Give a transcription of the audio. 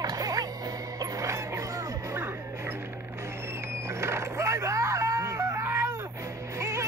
バイバイ。